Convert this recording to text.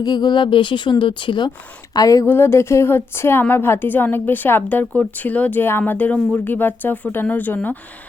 মুরগিগুলো বেশি সুন্দর ছিল। আর এগুলো দেখেই হচ্ছে আমার ভাতিজা অনেক বেশি আবদার করছিল যে আমাদেরও মুরগি বাচ্চা ফোটানোর জন্য।